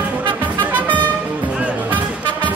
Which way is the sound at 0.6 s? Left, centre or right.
Right.